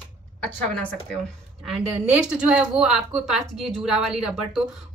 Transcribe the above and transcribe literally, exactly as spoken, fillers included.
अच्छा बना सकते हो। एंड नेक्स्ट जो है वो आपको पास ये जूरा वाली रबड़ तो।